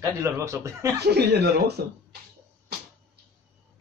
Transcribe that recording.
Kan di luar workshop. Iya, di luar workshop.